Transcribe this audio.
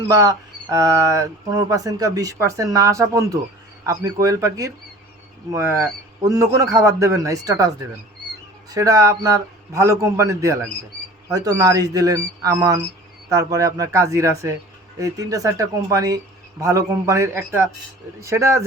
বা 15% বা 20% না আসা পর্যন্ত আপনি কোয়েল পাখির অন্য কোনো খাবার দেবেন না, স্ট্যাটাস দেবেন। সেটা আপনার ভালো কোম্পানির দেওয়া লাগবে। হয়তো নারিশ দিলেন, আমান, তারপরে আপনার কাজির আছে, এই তিনটা চারটা কোম্পানি ভালো কোম্পানির একটা, সেটা।